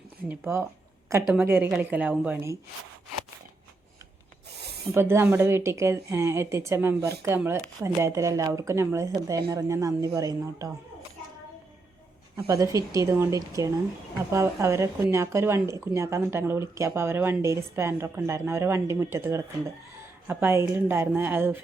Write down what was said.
ഇനിയിപ്പോൾ കട്ടുമ്മ കയറി കളിക്കലാവും പണി. അപ്പോൾ ഇത് നമ്മുടെ വീട്ടിലേക്ക് എത്തിച്ച മെമ്പർക്ക് നമ്മൾ പഞ്ചായത്തിലെല്ലാവർക്കും നമ്മൾ ഹൃദയം നിറഞ്ഞ നന്ദി പറയുന്നു കേട്ടോ. അപ്പോൾ അത് ഫിറ്റ് ചെയ്തുകൊണ്ടിരിക്കുകയാണ്. അപ്പോൾ അവരെ കുഞ്ഞാക്കൊരു വണ്ടി, കുഞ്ഞാക്കാന്നിട്ട് ഞങ്ങൾ വിളിക്കുക. അപ്പോൾ അവരെ വണ്ടിയിൽ സ്പാനറൊക്കെ ഉണ്ടായിരുന്നു. അവരെ വണ്ടി മുറ്റത്ത് കിടക്കുന്നുണ്ട്. അപ്പോൾ അതിലുണ്ടായിരുന്ന അത്.